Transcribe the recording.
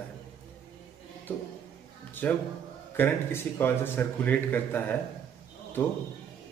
तो जब करंट किसी कॉइल से सर्कुलेट करता है तो।